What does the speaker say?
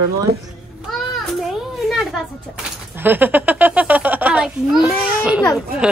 Journaling? Not about the I like.